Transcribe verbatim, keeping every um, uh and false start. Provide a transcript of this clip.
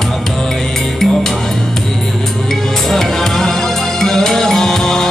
Ơi có phải thì bữa nào.